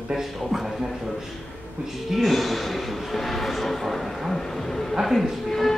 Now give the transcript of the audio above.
Best organized networks which is dealing with these issues that we have so far encountered. I think this will become.